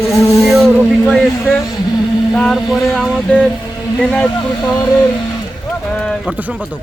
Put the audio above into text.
প্রিয় রফিক ভাই এসছে। তারপরে আমাদের এনায়েতপুর শহরের অর্থ সম্পাদক।